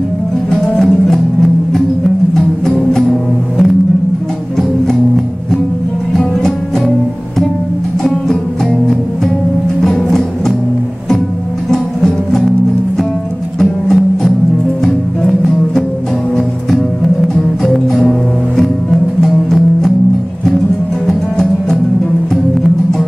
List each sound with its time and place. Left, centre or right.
0.7 s music: centre
9.8 s music: centre
11.7 s music: centre
13.6 s music: centre
17.6 s music: centre
18.6 s music: centre
21.1 s music: centre